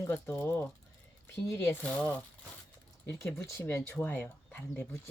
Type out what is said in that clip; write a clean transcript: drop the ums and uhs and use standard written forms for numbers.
것도 비닐에서 이렇게 묻히면 좋아요. 다른 데 묻지.